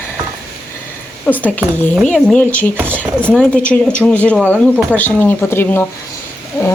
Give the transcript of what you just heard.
Ось такий є мельчий. Знаєте, чому зірвала? Ну, по-перше, мені потрібно.